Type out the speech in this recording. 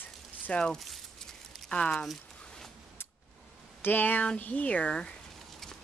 So down here,